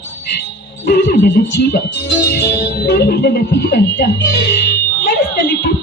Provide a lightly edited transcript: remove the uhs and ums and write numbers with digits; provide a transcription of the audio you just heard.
ನೀನೇ ನನ್ನ ಜೀವ, ನೀನೇ ನನ್ನ ದೇವ ಅಂತ ಮನಸ್ಸಿನಲ್ಲಿ.